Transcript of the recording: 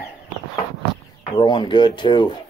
Growing good too.